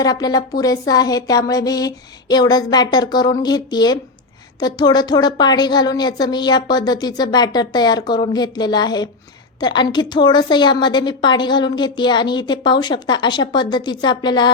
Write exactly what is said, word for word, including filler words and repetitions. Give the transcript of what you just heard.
आपल्याला पुरेसं आहे, त्यामुळे मी एवढंच बॅटर करून घेते. तर थोडं थोडं पाणी घालून याचं मी या पद्धतीचं बॅटर तयार करून घेतलेलं आहे. तर आणखी थोडंसं यामध्ये मी पाणी घालून घेते आणि इथे पाहू शकता, अशा पद्धतीचं आपल्याला.